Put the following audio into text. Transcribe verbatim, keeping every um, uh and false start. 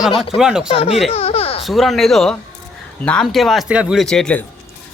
చూడండి ఒకసారి మీరే. సూరన్న ఏదో నామకే వాస్తిగా వీడియో చేయట్లేదు.